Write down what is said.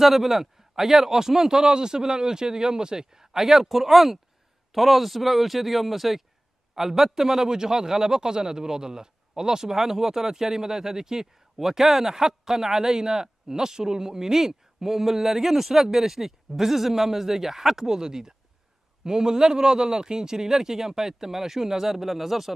Bilan agar osmon tarozisi bilan o'lchaydigan bo'lsak, agar Qur'on tarozisi bilan o'lchaydigan bo'lsak, albatta mana bu jihod g'alaba qozonadi, birodarlar. Alloh subhanahu va taolo karimada aytadiki: "Va kana haqqan alayna nasrul mu'minin." Mu'minlarga nusrat berishlik bizni zimmamizdagi haq bo'ldi deydi. Mu'minlar, birodarlar, qiyinchiliklar kelgan paytda mana shu nazar bilan nazar.